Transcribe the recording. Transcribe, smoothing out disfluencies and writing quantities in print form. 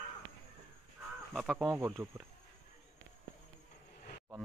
ବାପା କ'ଣ କରୁଛୁ ଉପରେ?